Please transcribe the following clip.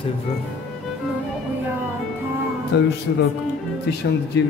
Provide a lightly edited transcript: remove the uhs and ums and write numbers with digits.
No, ja, tak. To już rok 1900.